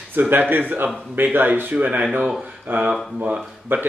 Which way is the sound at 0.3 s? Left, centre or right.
Right.